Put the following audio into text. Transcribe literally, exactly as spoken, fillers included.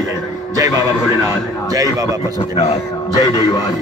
है। जय बाबा भोलेनाथ, जय बाबा पशुपतिनाथ, जय देवाजी।